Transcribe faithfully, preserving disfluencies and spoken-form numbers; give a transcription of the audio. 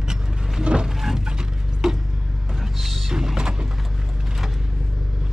Let's see.